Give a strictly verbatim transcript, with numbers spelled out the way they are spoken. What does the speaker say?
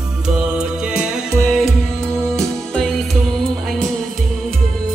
Bờ tre quê hương tay súng anh gìn giữ.